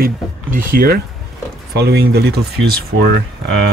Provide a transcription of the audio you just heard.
Be here, following the little fuse for